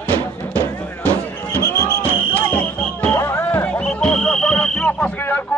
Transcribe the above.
On va pas encore faire le tour parce qu'il y a le